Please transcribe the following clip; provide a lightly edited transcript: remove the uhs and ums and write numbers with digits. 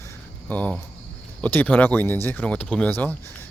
어떻게 변하고 있는지 그런 것도 보면서.